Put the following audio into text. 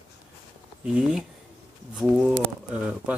E vou.